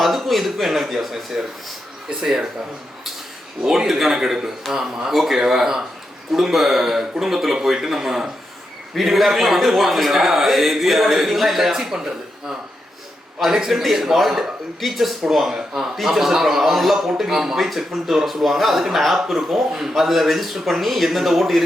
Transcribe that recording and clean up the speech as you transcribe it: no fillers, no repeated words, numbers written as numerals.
அதுக்கும் இதுக்கும் என்ன வித்தியாசம் எஸ்ஐஆருக்கு? எஸ்ஐஆர் இருக்கா? ஓட்டு கணக்கெடுப்பு. ஆமா. ஓகேவா? ஆ. குடும்பத்துல போயிட்டு நம்ம வீடு வீடா வீட்டுக்குலாம் போயிட்டு வந்துருப்பாங்களா? இது யாரு? இருக்கீங்களா இல்லையா? கட்சி பண்றது. அதுக்குன்ட்டு டீச்சர்ஸ் போடுவாங்க. டீச்சர்ஸ் இருப்பாங்க, அவங்க எல்லாம் போட்டு வீட்டுக்கு போய் செக் பண்ணிட்டு வர சொல்லுவாங்க. அதுக்குன்னு ஆப் இருக்கும். அதுல ரெஜிஸ்டர் பண்ணி எந்தெந்த ஓட்டு.